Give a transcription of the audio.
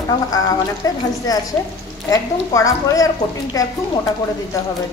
অনেকটাই ভাজতে আছে, একদম কড়া করে, আর কোটিংটা একটু মোটা করে দিতে হবে।